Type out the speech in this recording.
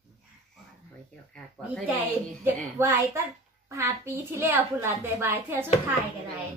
ขอให้แคล้วคลาดปลอดภัย ดีใจ อยากไหว้ตั้ง 5 ปีที่แล้วพุ้นล่ะ ได้ไหว้เทื่อสุดท้ายก็ได้